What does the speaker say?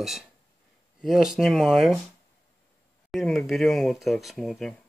Я снимаю. Теперь мы берем вот так, смотрим.